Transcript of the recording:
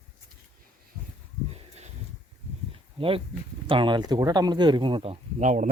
നല്ല തണലത്ത് കൂടെ നമ്മൾ കയറി പോകണം കേട്ടോ. നമ്മൾ അവിടെ.